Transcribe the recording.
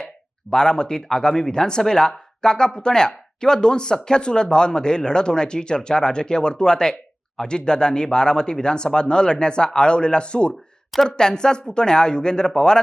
बारामतीत आगामी विधानसभेला काका पुतण्या किंवा दोन सख्या चुलत भावांमध्ये लढत होण्याची चर्चा राजकीय वर्तुळात आहे. अजितदादांनी बारामती विधानसभा न लढण्याचा आळवलेला सूर तर त्यांचाच पुतण्या युगेंद्र पवार.